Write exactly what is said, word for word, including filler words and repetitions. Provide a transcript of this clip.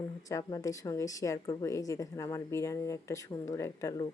হচ্ছে আপনাদের সঙ্গে শেয়ার করব। এই যে দেখেন আমার বিরিয়ানির একটা সুন্দর একটা লুক।